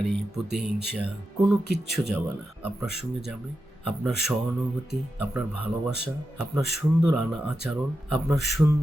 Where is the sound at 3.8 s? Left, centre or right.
Centre.